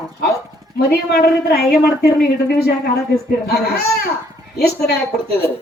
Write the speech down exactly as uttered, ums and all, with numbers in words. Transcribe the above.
ಹೌದ್. ಮದ್ವಿ ಮಾಡೋರಿದ್ರ ಹಾಗೆ ಮಾಡ್ತೀರಿ ನೀವು, ಇಟ್ಟು ದಿವಸ ಯಾಕೆ ಹಾಡಕ್ ಹಚ್ತೀರ? ಎಷ್ಟು ದಿನ ಯಾಕೆ ಬಿಡ್ತಿದ್ರಿ?